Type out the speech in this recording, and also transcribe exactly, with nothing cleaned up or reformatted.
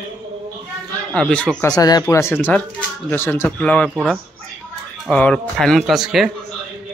अब इसको कसा जाए पूरा सेंसर, जो सेंसर खुला हुआ है पूरा, और फाइनल कस के।